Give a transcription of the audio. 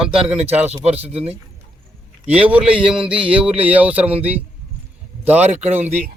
ప్రాంతానికి నేను చాలా సుపరిచితుని. ఏ ఊర్లో ఏముంది, ఏ ఊర్లో ఏ అవసరం ఉంది, దారి ఎక్కడ ఉంది.